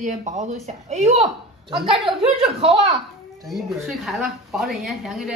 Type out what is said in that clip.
些包都下，哎呦，啊，擀这个皮真好啊！这一边水开了，包这盐先给这。